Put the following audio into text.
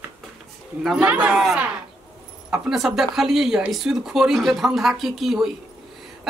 नमस्कार। अपने सब देखलियै ये ई सूदखोरी के धंधा की की होई।